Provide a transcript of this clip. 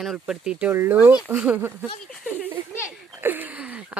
ഞാൻ ഉൾപ്പെടുത്തിയിട്ടുള്ളൂ.